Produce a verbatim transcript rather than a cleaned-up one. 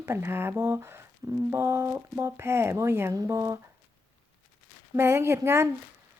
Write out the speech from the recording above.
ปัญหาบ่ บ่บ่แพ้บ่หยังบ่ แม่ยังเฮ็ดงาน